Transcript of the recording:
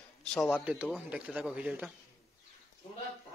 সব আপডেট দেবো, দেখতে থাকো ভিডিওটা।